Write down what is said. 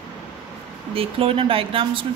دیکھ لو ایہناں ڈایاگرامز نوں۔